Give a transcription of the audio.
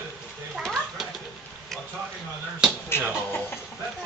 No.